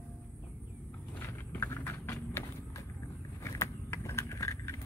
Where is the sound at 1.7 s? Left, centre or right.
Left.